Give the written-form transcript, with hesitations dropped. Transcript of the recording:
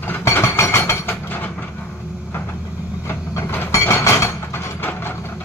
(no speech)